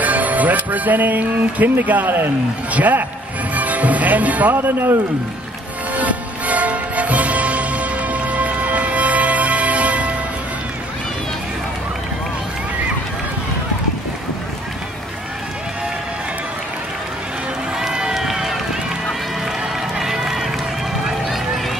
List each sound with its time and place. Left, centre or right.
0.0 s speech: right
2.7 s speech: right
4.6 s speech: right
5.9 s music: right
17.7 s run: centre
20.0 s run: centre